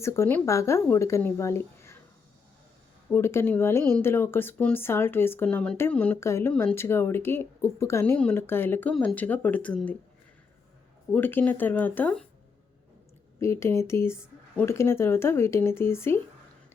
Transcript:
వేసుకొని బాగా ఉడకనివ్వాలి. ఇందులో ఒక స్పూన్ సాల్ట్ వేసుకున్నామంటే మునక్కాయలు మంచిగా ఉడికి ఉప్పు కానీ మునక్కాయలకు మంచిగా పడుతుంది. ఉడికిన తర్వాత వీటిని తీసి.